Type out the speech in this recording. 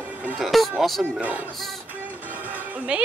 Welcome to Slauson Mills. We made